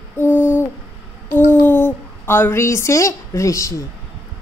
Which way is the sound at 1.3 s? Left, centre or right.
Left.